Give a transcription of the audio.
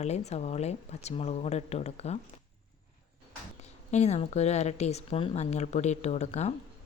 സവാളയും പച്ചമുളകും കൂടെ ഇട്ട് കൊടുക്കാം. ഇനി നമുക്കൊരു അര ടീസ്പൂൺ മഞ്ഞൾപ്പൊടി ഇട്ട് കൊടുക്കാം.